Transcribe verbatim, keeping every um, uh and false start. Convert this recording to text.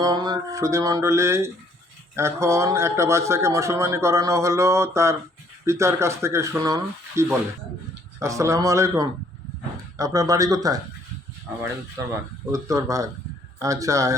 সুধীমণ্ডলী, এখন একটা বাচ্চাকে মুসলমানি করানো হলো, তার পিতার কাছ থেকে শুনুন কি বলে। আসসালামু আলাইকুম, আপনার বাড়ি কোথায়? আমার বাড়ি উত্তরবাগ। উত্তর ভাগ। আচ্ছা।